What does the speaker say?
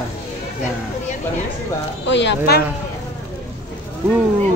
Nah. Oh ya, Pak.